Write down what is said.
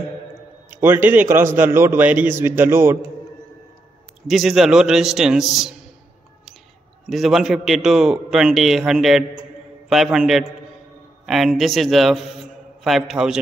Voltage across the load varies with the load. This is the load resistance. This is 150 to 20, 100, 500, and this is the 5000.